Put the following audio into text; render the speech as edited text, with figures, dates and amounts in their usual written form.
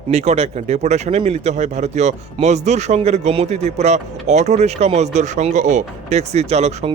নিকট এক ডেপুটেশনে মিলিত হয় ভারতীয় মজদুর সংঘের গোমতী ত্রিপুরা অটো রিক্সা মজদুর সংঘ ও ট্যাক্সি চালক সংঘ।